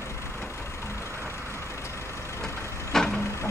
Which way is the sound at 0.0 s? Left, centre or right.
Left.